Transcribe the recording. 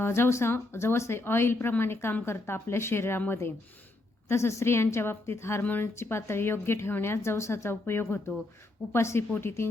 जवस हे ऑइलप्रमाणे काम करतं आपल्या शरीरामध्ये. तसंच स्त्रियांच्या बाबतीत हार्मोन्सची पातळी योग्य ठेवण्यास जवसाचा उपयोग होतो. उपाशीपोटी 3.